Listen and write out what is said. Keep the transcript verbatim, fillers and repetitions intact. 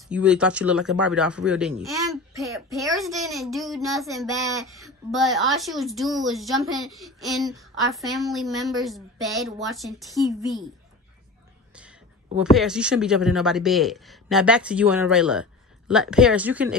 You really thought you looked like a Barbie doll for real, didn't you? And Pa- Paris didn't do nothing bad, but all she was doing was jumping in our family member's bed watching T V. Well, Paris, you shouldn't be jumping in nobody's bed. Now, back to you and Arela. Let, Paris, you can